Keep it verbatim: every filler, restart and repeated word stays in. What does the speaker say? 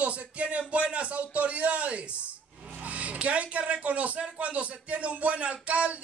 Se tienen buenas autoridades, que hay que reconocer cuando se tiene un buen alcalde.